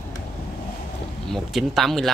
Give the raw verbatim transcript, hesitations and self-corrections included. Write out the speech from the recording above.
một chín tám lăm.